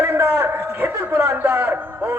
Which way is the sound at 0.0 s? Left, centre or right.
Right.